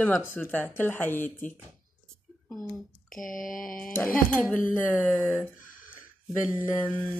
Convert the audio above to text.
مبسوطة كل حياتك. Okay. يلا احكي بال.